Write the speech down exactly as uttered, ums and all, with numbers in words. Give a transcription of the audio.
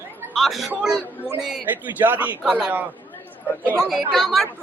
আসল মনে এই তুই যা ধাক্কা লাগে। এবং এটা আমার।